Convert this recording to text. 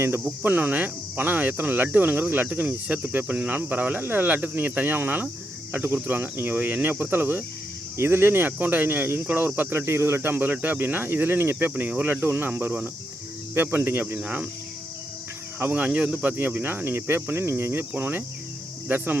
இந்த புக் பண்ணோன்னே பணம் எத்தனை லட்டு வேணுங்கிறதுக்கு லட்டுக்கு நீங்கள் சேர்த்து பே பண்ணினாலும் பரவாயில்ல, இல்லை லட்டு நீங்கள் தனியாக வாங்கினாலும் லட்டு கொடுத்துருவாங்க. நீங்கள் என்னையை பொறுத்தளவு இதுலேயே நீங்கள் அக்கௌண்ட்டை இன்க்ளூடாக ஒரு 10 லட்டு, 20 லட்டு, 50 லட்டு அப்படின்னா இதுலேயே நீங்கள் பே பண்ணிங்க. ஒரு லட்டு ஒன்று 50 ரூபான்னு பே பண்ணிட்டீங்க அப்படின்னா அவங்க அங்கே வந்து பார்த்தீங்க அப்படின்னா நீங்கள் பே பண்ணி நீங்கள் எங்கேயும் போனோடனே தரிசனம்.